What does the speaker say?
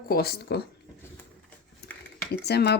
Costco. І це, мабуть,